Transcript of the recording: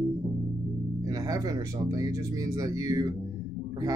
in a heaven or something. It just means that you perhaps